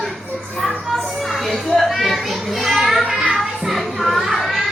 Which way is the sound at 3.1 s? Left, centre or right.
Centre.